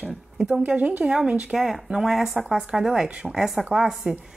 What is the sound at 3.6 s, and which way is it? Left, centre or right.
Speech, right.